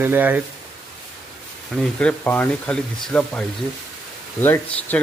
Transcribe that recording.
आहेत आणि इकडे पाणी खाली दिसलं पाहिजे. लाईट्स.